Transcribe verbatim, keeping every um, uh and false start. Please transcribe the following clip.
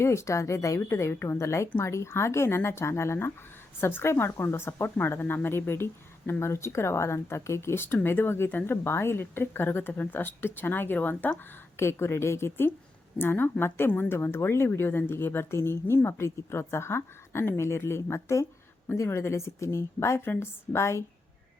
ಇಷ್ಟ ಆದರೆ ದಯವಿಟ್ಟು ದಯವಿಟ್ಟು ಒಂದು ಲೈಕ್ ಮಾಡಿ, ಹಾಗೆ ನನ್ನ ಚಾನಲನ್ನು ಸಬ್ಸ್ಕ್ರೈಬ್ ಮಾಡಿಕೊಂಡು ಸಪೋರ್ಟ್ ಮಾಡೋದನ್ನು ಮರಿಬೇಡಿ. ನಮ್ಮ ರುಚಿಕರವಾದಂಥ ಕೇಕ್ ಎಷ್ಟು ಮೆದುವಾಗೈತೆ ಅಂದರೆ ಬಾಯಲ್ಲಿಟ್ಟರೆ ಕರಗುತ್ತೆ ಫ್ರೆಂಡ್ಸ್, ಅಷ್ಟು ಚೆನ್ನಾಗಿರುವಂಥ ಕೇಕು ರೆಡಿ ಆಗೈತಿ. ನಾನು ಮತ್ತೆ ಮುಂದೆ ಒಂದು ಒಳ್ಳೆ ವಿಡಿಯೋದೊಂದಿಗೆ ಬರ್ತೀನಿ. ನಿಮ್ಮ ಪ್ರೀತಿ ಪ್ರೋತ್ಸಾಹ ನನ್ನ ಮೇಲಿರಲಿ. ಮತ್ತೆ ಮುಂದಿನ ವಿಡಿಯೋದಲ್ಲಿ ಸಿಗ್ತೀನಿ. Bye friends, bye.